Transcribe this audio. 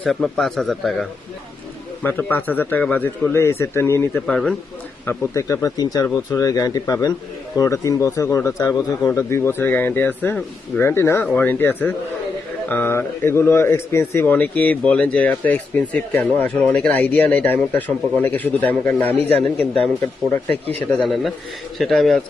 আপনার 5000 টাকা, মাত্র 5000 টাকা বাজেট করলে এই সেটটা নিয়ে নিতে পারবেন। আর প্রত্যেকটা আপনার 3-4 বছরের গ্যারান্টি পাবেন, কোনোটা 3 বছর, কোনোটা 4 বছর, কোনোটা 2 বছরের গ্যারান্টি আছে, গ্যারান্টি না ওয়ারেন্টি আছে। আর এগুলো এক্সপেন্সিভ, অনেকেই বলেন যে এত এক্সপেন্সিভ কেন, আসলে অনেকের আইডিয়া নেই ডায়মন্ড কাট সম্পর্কে, অনেকে শুধু ডায়মন্ড কাট নামই জানেন কিন্তু ডায়মন্ড কাট প্রোডাক্টটা কি সেটা জানেন না। সেটা আমি আজ